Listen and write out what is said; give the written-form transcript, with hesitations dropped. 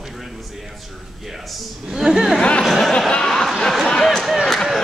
The grid was the answer yes.